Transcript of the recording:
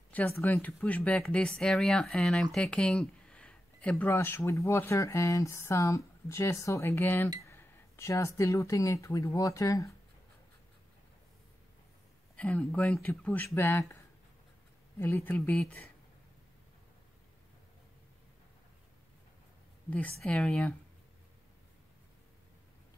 Just going to push back this area, and I'm taking a brush with water and some gesso again, just diluting it with water and going to push back a little bit this area.